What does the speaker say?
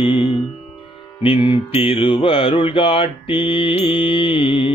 நின் திருவருள் காட்டி.